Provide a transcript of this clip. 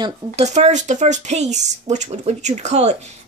The first piece, which you'd call it,